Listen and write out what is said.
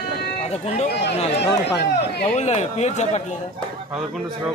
11, 14. ఎవరు పేరు చెప్పట్లేదు. 11.